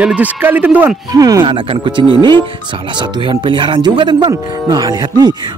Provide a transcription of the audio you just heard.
Lucu sekali teman-teman. Anakan kucing ini salah satu hewan peliharaan juga teman-teman. Nah, lihat nih.